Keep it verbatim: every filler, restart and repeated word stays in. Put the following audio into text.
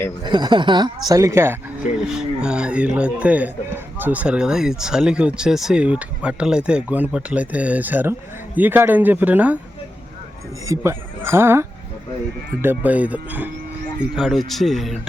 చలికా? ఆ, వీళ్ళు అయితే చూశారు కదా, ఈ చలికి వచ్చేసి వీటికి బట్టలు అయితే గోని బట్టలు అయితే వేశారు. ఈ కాడ ఏం చెప్పినా? ఈ ప ఆ? డెబ్బై ఐదు. ఈ కాడ వచ్చి.